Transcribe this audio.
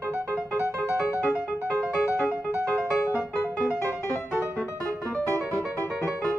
(no speech)